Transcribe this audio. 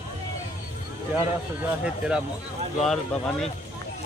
प्यारा सजा है तेरा द्वार भवानी।